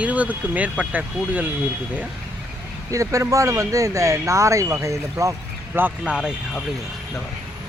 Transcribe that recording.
20க்கு மேற்பட்ட கூடுகள் இருக்குது. இது பெரும்பாலும் வந்து இந்த நாரை வகை, இந்த பிளாக் நாரை அப்படிங்கிற இந்த வகை.